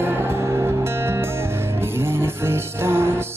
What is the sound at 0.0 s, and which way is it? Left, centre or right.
Music, right.